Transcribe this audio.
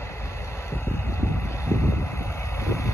(no speech)